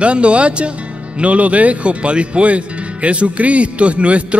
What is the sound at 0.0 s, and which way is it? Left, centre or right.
Speech, right.